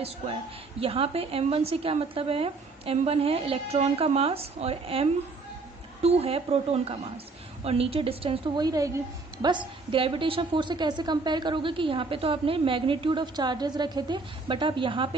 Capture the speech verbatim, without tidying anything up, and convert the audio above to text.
square. यहाँ पे M one से क्या मतलब है? एम वन है इलेक्ट्रॉन का मास और एम टू है प्रोटॉन का मास, और नीचे डिस्टेंस तो वही रहेगी। बस ग्रेविटेशन फोर्स से कैसे कंपेयर करोगे कि यहाँ पे तो आपने magnitude of charges रखे थे, बट आप यहाँ पे।